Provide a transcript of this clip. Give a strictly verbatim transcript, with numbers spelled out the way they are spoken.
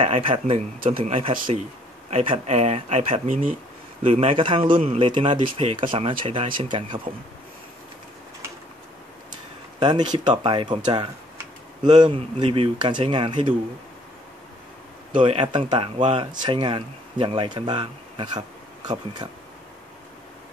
iPad หนึ่ง จนถึง iPad สี่ iPad Air iPad mini หรือแม้กระทั่งรุ่น Retina Display ก็สามารถใช้ได้เช่นกันครับผม และในคลิปต่อไปผมจะ เริ่มรีวิวการใช้งานให้ดู โดยแอปต่างๆว่าใช้งานอย่างไรกันบ้างนะครับ ขอบคุณครับ